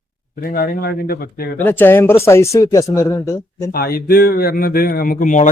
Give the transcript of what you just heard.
ഇത്രയും കാര്യങ്ങളാണ് ഇതിന്റെ പ്രത്യേകത. പിന്നെ ചേമ്പർ സൈസ് വ്യത്യാസം വരുന്നുണ്ട്. ഇത് വരുന്നത് നമുക്ക് മുള.